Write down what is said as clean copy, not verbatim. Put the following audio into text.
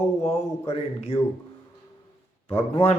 આવું કરીને ગયું. ભગવાન.